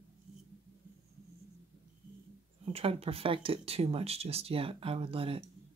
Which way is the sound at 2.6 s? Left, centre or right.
Right.